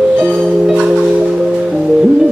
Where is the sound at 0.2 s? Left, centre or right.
Right.